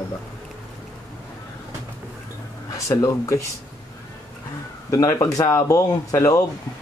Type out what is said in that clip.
Sa loob, guys. Doon nakipagsabong sa loob.